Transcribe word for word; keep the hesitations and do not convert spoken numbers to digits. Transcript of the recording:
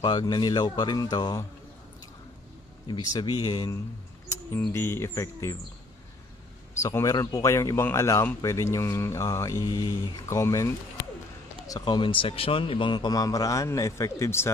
Pag nanilaw pa rin to, ibig sabihin, hindi effective. So kung meron po kayong ibang alam, pwede nyong uh, i-comment sa comment section, ibang pamamaraan na effective sa